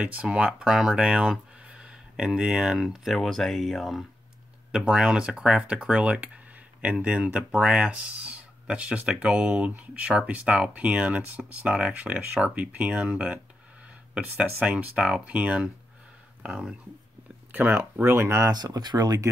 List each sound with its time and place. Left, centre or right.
0.0 s speech: right
0.5 s speech: centre
4.7 s speech: centre
5.6 s speech: right
7.3 s speech: centre
14.6 s speech: right; by 16.7 s centre
17.5 s speech: right
18.0 s speech: right